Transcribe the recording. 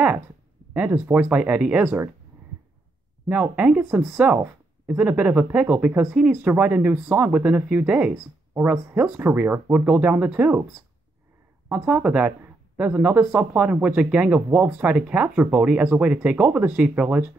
Cat, and is voiced by Eddie Izzard. Now, Angus himself is in a bit of a pickle because he needs to write a new song within a few days, or else his career would go down the tubes. On top of that, there's another subplot in which a gang of wolves try to capture Bodhi as a way to take over the sheep village,